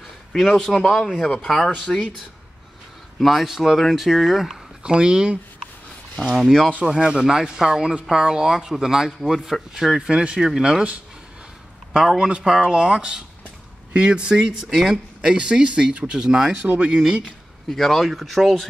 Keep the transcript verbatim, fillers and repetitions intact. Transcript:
If you notice on the bottom, you have a power seat, nice leather interior, clean. Um, you also have the nice power windows, power locks with a nice wood cherry finish here, if you notice. Power windows, power locks, heated seats, and A C seats, which is nice, a little bit unique. You got all your controls.